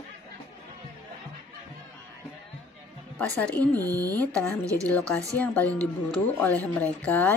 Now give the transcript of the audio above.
Pasar ini tengah menjadi lokasi yang paling diburu oleh mereka